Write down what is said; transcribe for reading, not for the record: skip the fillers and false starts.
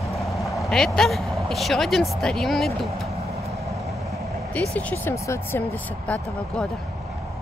Это еще один старинный дуб 1775 года.